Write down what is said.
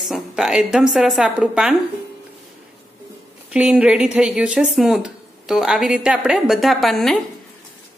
તો એકદમ સરસ આપણું પાન ક્લીન રેડી થઈ ગયું છે, સ્મૂથ. તો આવી રીતે આપણે બધા પાનને.